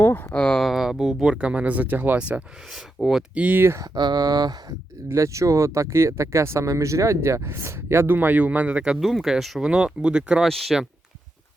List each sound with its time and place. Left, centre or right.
0.0 s a sound: left
0.3 s speech: centre
0.6 s speech: centre
2.7 s speech: centre
3.3 s speech: centre
3.8 s speech: right
5.0 s speech: right; by 9.0 s centre
9.0 s speech: centre
10.5 s speech: centre